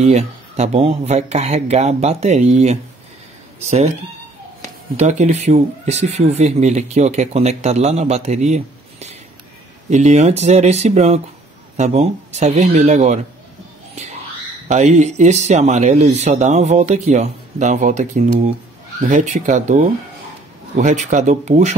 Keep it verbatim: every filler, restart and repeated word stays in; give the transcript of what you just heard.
Tá bom? Vai carregar a bateria, certo? Então aquele fio, esse fio vermelho aqui, ó, que é conectado lá na bateria, ele antes era esse branco, tá bom? Esse é vermelho agora. Aí esse amarelo, ele só dá uma volta aqui, ó. Dá uma volta aqui no, no retificador. O retificador puxa.